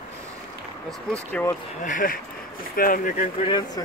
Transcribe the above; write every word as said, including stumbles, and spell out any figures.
На спуске вот составил мне конкуренцию.